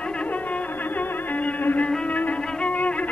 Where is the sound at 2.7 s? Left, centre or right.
Left.